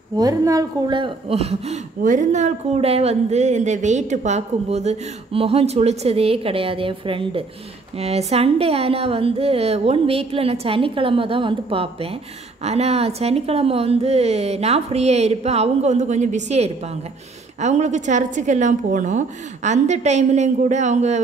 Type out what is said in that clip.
ஒரு நாள் கூட வந்து இந்த வெயிட்டு பார்க்கும்போது முகம் சுளிச்சதே கிடையாது என் ஃப்ரெண்டு. சண்டே ஆனால் வந்து ஒன் வீக்கில் நான் சனிக்கிழமை தான் வந்து பார்ப்பேன். ஆனால் சனிக்கிழமை வந்து நான் ஃப்ரீயாக இருப்பேன், அவங்க வந்து கொஞ்சம் பிஸியாக இருப்பாங்க. அவங்களுக்கு சர்ச்சுக்கெல்லாம் போகணும். அந்த டைம்லேயும் கூட அவங்க.